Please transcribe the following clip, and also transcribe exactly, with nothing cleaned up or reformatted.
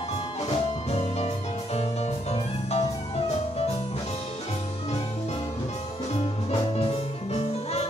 (no speech)